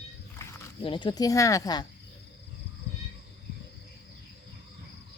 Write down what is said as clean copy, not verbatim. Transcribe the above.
อยู่ในชุดที่5ค่ะ